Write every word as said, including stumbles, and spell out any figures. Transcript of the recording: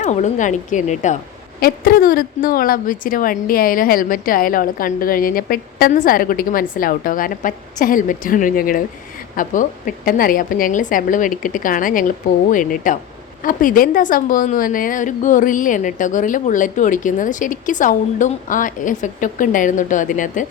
അവളും കാണിക്കുകയാണ് കേട്ടോ. എത്ര ദൂരത്തുനിന്ന് അവൾ അബ്ബച്ചിയുടെ വണ്ടി ആയാലും ഹെൽമെറ്റ് ആയാലും അവൾ കണ്ടു കഴിഞ്ഞ് കഴിഞ്ഞാൽ പെട്ടെന്ന് സാരക്കുട്ടിക്ക് മനസ്സിലാവും കേട്ടോ. കാരണം പച്ച ഹെൽമെറ്റാണ് ഞങ്ങളുടെ. അപ്പോൾ പെട്ടെന്ന് അറിയാം. അപ്പോൾ ഞങ്ങൾ സാമ്പിൾ വെടിക്കെട്ട് കാണാൻ ഞങ്ങൾ പോവുകയാണ് കേട്ടോ. അപ്പോൾ ഇതെന്താ സംഭവം എന്ന് പറഞ്ഞു കഴിഞ്ഞാൽ ഒരു ഗൊറില്ലയാണ് കേട്ടോ. ഗൊറില്ല ബുള്ളറ്റ് ഓടിക്കുന്നത്. ശരിക്കും സൗണ്ടും ആ എഫക്റ്റൊക്കെ ഉണ്ടായിരുന്നു കേട്ടോ അതിനകത്ത്.